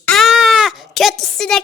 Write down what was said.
Aa, kötüsüne.